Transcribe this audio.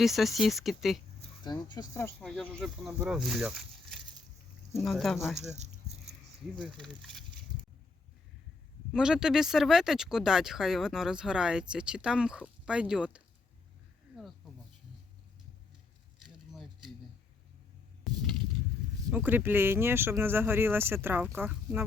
Сосиски ти. Та нічого страшного, я ж вже понабирав гілляк. Ну давай. Вже всі вигорять. Може, тобі серветочку дать, хай воно розгорається, чи там пойдет? Зараз побачимо. Я думаю, піде. Укріплення, щоб не загорілася травка на.